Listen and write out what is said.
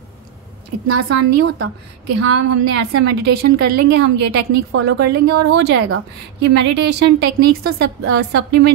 इतना आसान नहीं होता कि हाँ हमने ऐसा मेडिटेशन कर लेंगे, हम ये टेक्निक फॉलो कर लेंगे और हो जाएगा। ये मेडिटेशन टेक्निक्स तो सप्लीमेंट।